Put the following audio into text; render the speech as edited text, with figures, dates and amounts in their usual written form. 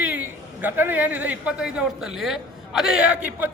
ಘಟನೆ ಏನಿದೆ 25ನೇ ವರ್ಷದಲ್ಲಿ, ಅದೇ ಯಾಕೆ 20.